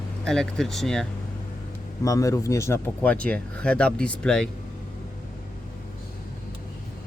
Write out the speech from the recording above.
Elektrycznie. Mamy również na pokładzie head-up display.